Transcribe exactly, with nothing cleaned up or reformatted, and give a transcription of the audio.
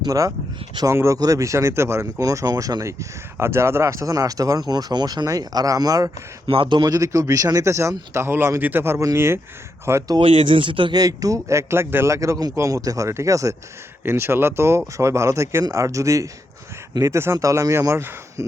আপনারা সংগ্রহ করে ভিসা নিতে পারেন, কোনো সমস্যা নেই। আর যারা যারা আসতে চান আসতে পারেন, কোনো সমস্যা নাই। আর আমার মাধ্যমে যদি কেউ ভিসা নিতে চান তাহলে আমি দিতে পারবো নিয়ে, হয়তো ওই এজেন্সি থেকে একটু এক লাখ দেড় লাখ এরকম কম হতে পারে, ঠিক আছে ইনশাল্লাহ। তো সবাই ভালো থাকেন। আর যদি নিতে চান তাহলে আমি আমার।